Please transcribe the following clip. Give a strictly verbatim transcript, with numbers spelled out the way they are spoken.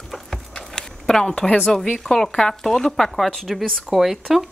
Pronto, resolvi colocar todo o pacote de biscoito.